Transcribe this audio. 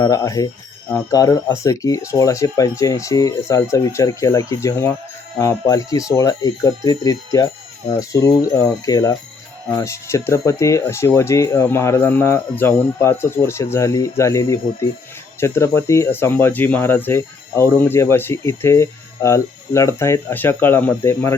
आहे. कारण असं की 1685 सालचा विचार केला की जेव्हा पालखी सोहळा एकत्रितरित्या सुरू केला. छत्रपती शिवाजी महाराजांना जाऊन 5च वर्ष झालेली होती. छत्रपती संभाजी महाराज हे औरंगजेबाशी इथे लढतायत. अशा काळामध्ये.